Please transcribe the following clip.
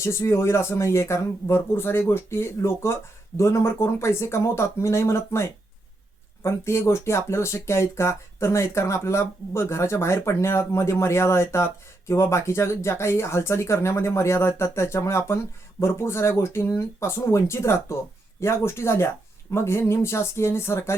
यशस्वी होईल असं नाही आहे, कारण भरपूर सारे गोष्टी लोक दोन नंबर करून पैसे कमवतात, मी नाही म्हणत नाही, पण ते गोष्टी आपल्याला शक्य आहेत का? तर नाहीत. कारण आपल्याला घराच्या बाहेर पडण्यामध्ये मर्यादा येतात किंवा बाकीच्या ज्या काही हालचाली करण्यामध्ये मर्यादा येतात, त्याच्यामुळे आपण भरपूर साऱ्या गोष्टींपासून वंचित राहतो. या गोष्टी झाल्या. मग हे निमशासकीय आणि सरकारी.